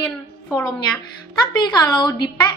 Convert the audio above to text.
Volumenya. Tapi kalau di